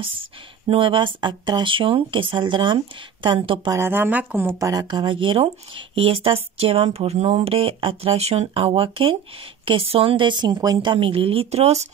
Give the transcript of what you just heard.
Nuevas Attraction que saldrán tanto para dama como para caballero, y estas llevan por nombre Attraction Awaken, que son de 50 mililitros.